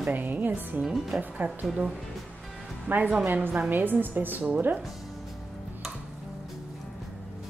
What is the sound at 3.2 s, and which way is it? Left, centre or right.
A woman's voice, right.